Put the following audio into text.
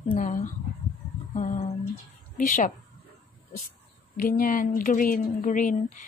Na bishop. Ganyan, green, green.